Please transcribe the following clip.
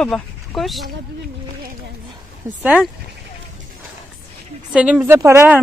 Baba koş. Sen? Senin bize para ver.